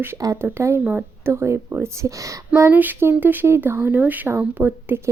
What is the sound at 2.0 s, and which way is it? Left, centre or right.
Speech, right.